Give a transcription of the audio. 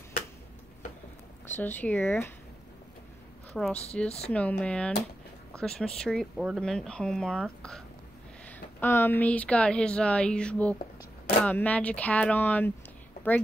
It says here, Frosty the Snowman, Christmas tree ornament, Hallmark. He's got his usual magic hat on, red.